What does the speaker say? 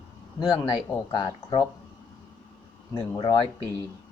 เนื่องในโอกาสครบ 100 ปี